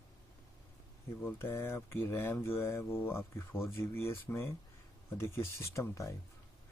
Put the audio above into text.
ये बोलता है आपकी रैम जो है वो आपकी 4 GB है इसमें। और देखिए सिस्टम टाइप।